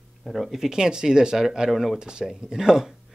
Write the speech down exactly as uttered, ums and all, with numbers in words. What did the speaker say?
I don't, if you can't see this, I, I don't know what to say, you know.